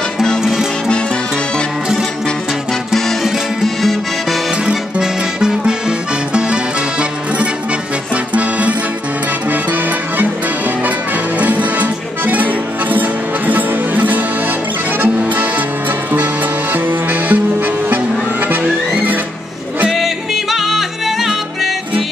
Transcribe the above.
De mi madre la aprendí.